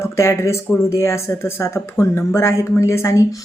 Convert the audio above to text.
फक्त ॲड्रेस कळू दे असं तसं. आता फोन नंबर आहेत म्हणलेस आणि.